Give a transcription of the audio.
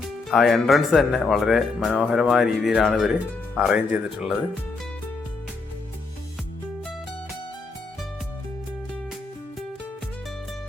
ആ എൻട്രൻസ് തന്നെ വളരെ മനോഹരമായ രീതിയിലാണ് ഇവർ അറേഞ്ച് ചെയ്തിട്ടുള്ളത്.